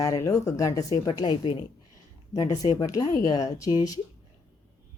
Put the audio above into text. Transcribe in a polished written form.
గారెలు ఒక గంట సేపట్లో అయిపోయినాయి. గంట సేపట్లో ఇక చేసి.